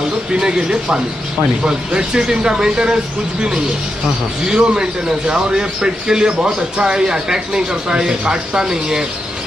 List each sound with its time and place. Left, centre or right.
0.3 s a man's voice: centre